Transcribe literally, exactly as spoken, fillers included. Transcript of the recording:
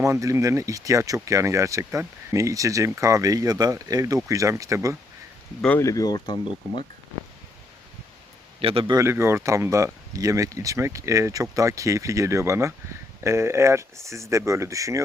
Zaman dilimlerine ihtiyaç yok yani gerçekten. İçeceğim kahveyi ya da evde okuyacağım kitabı böyle bir ortamda okumak ya da böyle bir ortamda yemek içmek e, çok daha keyifli geliyor bana. E, eğer siz de böyle düşünüyorsanız.